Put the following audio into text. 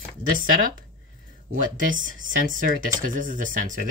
This setup, what this sensor, because this is the sensor.